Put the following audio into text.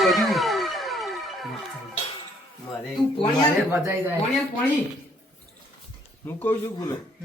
મારે તું પોણી આલ. મારે મજા આઈ જાય. પોણી આલ, પોણી. હું કહું છું ભૂલો.